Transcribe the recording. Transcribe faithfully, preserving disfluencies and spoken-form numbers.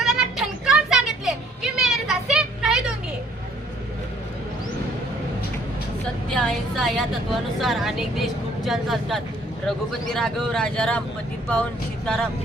त्यांना ठणकावून सांगितले की मैं मेरी झांसी नहीं दूंगी. सत्य, अहिंसा या तत्वानुसार अनेक देश खूप छान चालतात. रघुपती राघव राजाराम, पतित पावन सीताराम.